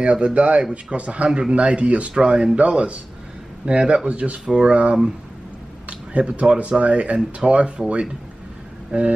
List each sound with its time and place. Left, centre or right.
0.0 s speech: right
8.9 s speech: right